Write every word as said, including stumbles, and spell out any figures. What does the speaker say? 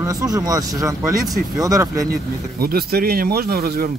Службы, младший сержант полиции Федоров Леонид Дмитриевич. Удостоверение можно в развернутом?